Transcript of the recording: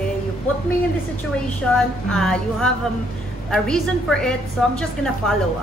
You put me in this situation, you have a reason for it, so I'm just gonna follow.